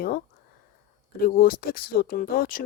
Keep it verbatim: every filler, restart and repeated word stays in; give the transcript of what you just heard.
그리고 스택스도 좀 더.